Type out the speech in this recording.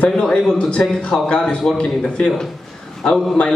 If I'm not able to check how God is working in the field, my